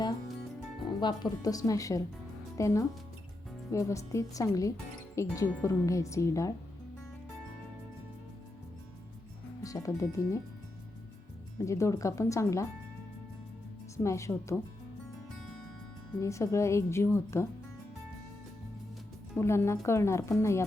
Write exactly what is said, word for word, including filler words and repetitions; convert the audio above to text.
वापरतो स्मॅशर, त्यानं व्यवस्थित चांगली एकजीव करून घ्यायची ही डाळ अशा पद्धतीने, म्हणजे दोडका पण चांगला स्मॅश होतो आणि सगळं एकजीव होतं. मुलांना कळणार पण नाही.